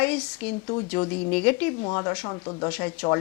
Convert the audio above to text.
কিন্তু যদি নেগেটিভ মহাদশা অন্তর্দশায় চলে।